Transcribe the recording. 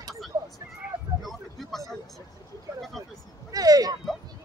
Passages de suite. On fait deux passages de suite. Quand on fait ici,